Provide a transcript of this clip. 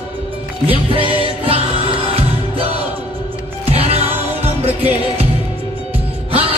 Y entre tanto era un hombre que.